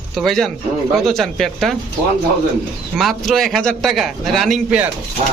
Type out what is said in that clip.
তো ভাইজান, কত চান পেয়ারটা? 1000। মাত্র 1000 টাকা, রানিং পেয়ার।